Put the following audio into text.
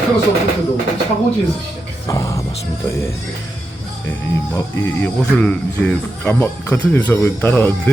크로스피트도 차고지에서 시작했어요. 아, 맞습니다. 예. 예, 이 옷을 이제 아마 같은 입사고 따라왔는데.